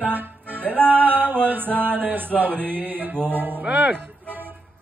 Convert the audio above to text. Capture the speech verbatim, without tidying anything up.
De la bolsa de su abrigo. Max.